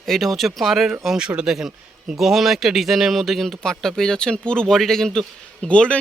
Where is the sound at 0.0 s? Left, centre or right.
Centre.